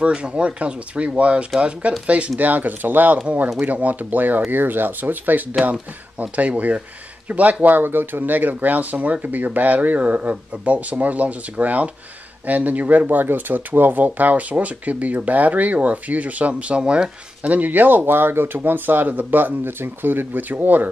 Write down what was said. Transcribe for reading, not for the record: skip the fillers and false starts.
Version horn. It comes with three wires, guys. We've got it facing down because it's a loud horn and we don't want to blare our ears out. So it's facing down on the table here. Your black wire will go to a negative ground somewhere. It could be your battery or a bolt somewhere, as long as it's a ground. And then your red wire goes to a 12-volt power source. It could be your battery or a fuse or something somewhere. And then your yellow wire go to one side of the button that's included with your order.